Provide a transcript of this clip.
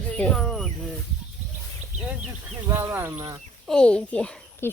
এই যে কি।